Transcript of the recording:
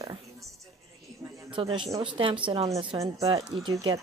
So there's no stamp set on this one, but you do get